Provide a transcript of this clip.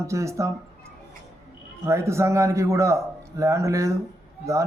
చేస్తాం. రైతు సంఘానికి కూడా ల్యాండ్ లేదు. దాని.